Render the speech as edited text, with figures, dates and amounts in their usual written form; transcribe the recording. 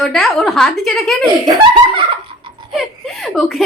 ওটা ওর হাত দিয়ে খেয়ে নিবি ওকে।